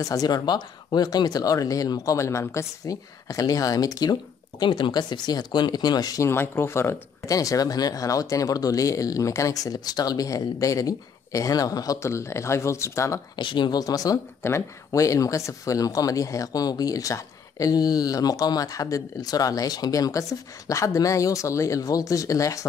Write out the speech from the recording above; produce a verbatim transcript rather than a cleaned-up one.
تسعة صفر أربعة، وقيمه ال R اللي هي المقاومة اللي مع المكثف دي هخليها مية كيلو، وقيمه المكثف C هتكون اتنين وعشرين micro farad. تاني يا شباب هنعود تاني برضو لل mechanics اللي بتشتغل بيها الدايرة دي. هنا هنحط ال high voltage بتاعنا عشرين فولت مثلا، تمام، والمكثف المقاومة دي هيقوموا بالشحن. المقاومة هتحدد السرعة اللي هيشحن بيها المكثف لحد ما يوصل لل voltage اللي هيحصل.